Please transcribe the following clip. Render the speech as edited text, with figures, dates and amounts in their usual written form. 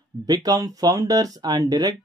Become founders and directors.